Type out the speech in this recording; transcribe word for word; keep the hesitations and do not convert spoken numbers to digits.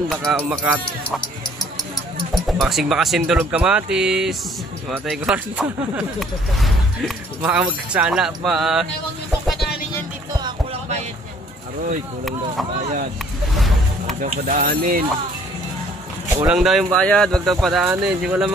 Baka makat Baksig makasindolog kamatis. Matay kwarta. Baka magkasala pa. Kaya huwag niyo pong padaanin yan dito. Ah. Kulang bayad yan. Aroy, kulang daw ang bayad. Huwag daw padaanin. Kulang daw yung bayad, huwag daw padaanin. Di ko alam.